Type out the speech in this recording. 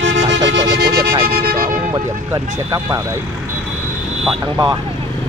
Ở trong tổ dân phố Hiệp Thành thì có một điểm cân xe cóc vào đấy, họ tăng bo.